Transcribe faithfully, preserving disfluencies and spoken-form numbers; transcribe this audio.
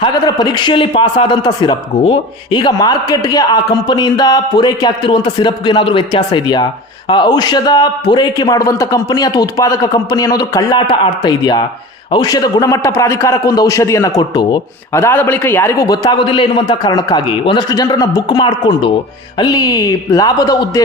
ಹಾಗಾದ್ರೆ ಪರೀಕ್ಷೆಯಲ್ಲಿ ಪಾಸಾದಂಥ ಸಿರಪ್ಗೂ ಈಗ ಮಾರ್ಕೆಟ್ಗೆ ಆ ಕಂಪನಿಯಿಂದ ಪೂರೈಕೆ ಆಗ್ತಿರುವಂಥ ಸಿರಪ್ಗೂ ಏನಾದರೂ ವ್ಯತ್ಯಾಸ ಇದೆಯಾ? ಆ ಔಷಧ ಪೂರೈಕೆ ಮಾಡುವಂಥ ಕಂಪನಿ ಅಥವಾ ಉತ್ಪಾದಕ ಕಂಪನಿ ಏನಾದರೂ ಕಳ್ಳಾಟ ಆಡ್ತಾ ಇದೆಯಾ? ಔಷಧ ಗುಣಮಟ್ಟ ಪ್ರಾಧಿಕಾರಕ್ಕೆ ಒಂದು ಔಷಧಿಯನ್ನು ಕೊಟ್ಟು ಅದಾದ ಬಳಿಕ ಯಾರಿಗೂ ಗೊತ್ತಾಗೋದಿಲ್ಲ ಎನ್ನುವಂಥ ಕಾರಣಕ್ಕಾಗಿ ಒಂದಷ್ಟು ಜನರನ್ನ ಬುಕ್ ಮಾಡಿಕೊಂಡು ಅಲ್ಲಿ ಲಾಭದ ಉದ್ದೇಶ.